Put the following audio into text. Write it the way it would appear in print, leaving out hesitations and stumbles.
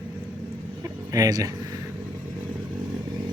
এই যে।